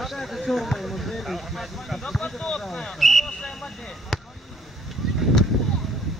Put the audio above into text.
Какая-то черная модель. Допотопная, хорошая модель.